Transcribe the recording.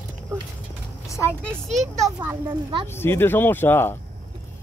সিটে সমস্যা।